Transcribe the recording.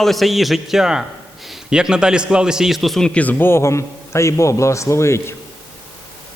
Її життя, як надалі склалися її стосунки з Богом, хай її Бог благословить.